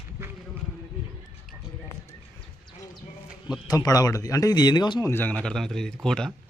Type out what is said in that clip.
మొత్తం పడబడ్డది. అంటే ఇది ఎందుకు అవసరం నిజంగా నాకు అర్థమవుతుంది. ఇది కోట.